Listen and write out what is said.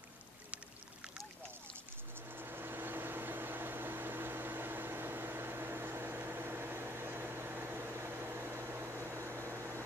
(no speech)